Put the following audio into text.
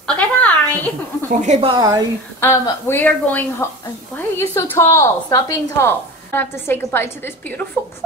Okay, bye. Okay, bye. We are going home. Why are you so tall? Stop being tall. I have to say goodbye to this beautiful place.